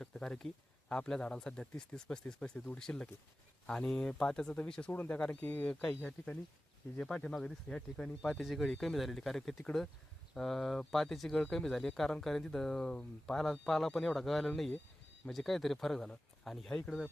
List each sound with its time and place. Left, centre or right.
0.0 s speech: centre
8.4 s speech: centre